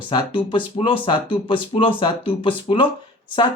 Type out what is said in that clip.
1 per 10, 1 per 10, 1 per 10, 1.